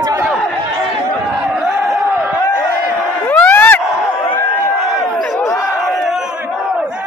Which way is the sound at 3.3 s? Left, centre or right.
Left.